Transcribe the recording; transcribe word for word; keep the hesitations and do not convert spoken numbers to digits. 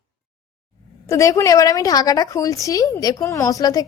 তো দেখুন, এবার আমি ঢাকাটা খুলছি। দেখুন, মশলা থেকে।